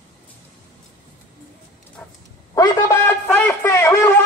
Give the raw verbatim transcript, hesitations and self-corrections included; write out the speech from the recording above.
We demand safety! We